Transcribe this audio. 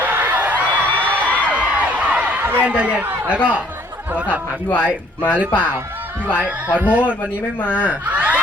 เย็นใจเย็นแล้วก็โทรศัพท์หาพี่ไว้มาหรือเปล่า พี่ไว้ขอโทษวันนี้ไม่มา